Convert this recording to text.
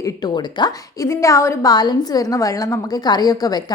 ഇട്ട് കൊടുക്കുക. ഇതിന്റെ ആ ഒരു ബാലൻസ് വരുന്ന വെള്ളം നമുക്ക് കറിയൊക്കെ വെക്കാൻ.